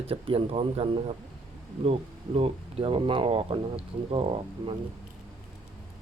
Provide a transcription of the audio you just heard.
จะเปลี่ยนพร้อมกันนะครับ ลูกเดี๋ยวมาออกก่อนนะครับ ผมก็ออกประมาณนี้